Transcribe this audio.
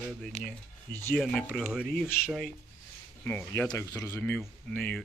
Всередині є не пригорівший. Ну, я так зрозумів, нею.